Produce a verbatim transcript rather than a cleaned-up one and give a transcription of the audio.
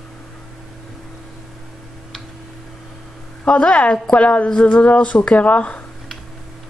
Oh, dov'è quella dello zucchero?